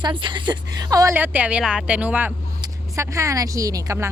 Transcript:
สั้นๆ เพราะว่าแล้วแต่เวลาแต่หนูว่าสัก5 นาทีนี่กำลัง